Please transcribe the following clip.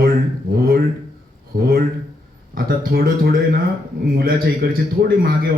Hold, hold, hold. आता थोडं थोडं ना मुलाच्या इकडचे थोडे मागे.